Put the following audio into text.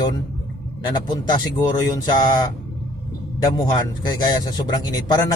Na napunta siguro yun sa damuhan kaya sa sobrang init. Para.